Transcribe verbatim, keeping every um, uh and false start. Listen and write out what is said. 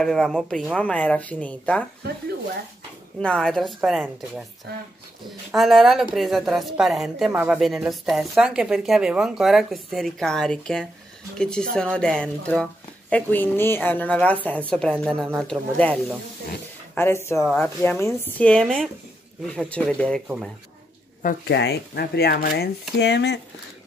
Avevamo prima, ma era finita. Ma è blu, eh? No, è trasparente questa. Ah, allora l'ho presa trasparente, ma va bene lo stesso, anche perché avevo ancora queste ricariche che ci sono dentro e quindi eh, non aveva senso prendere un altro modello. Adesso apriamo insieme, vi faccio vedere com'è. Ok, apriamola insieme.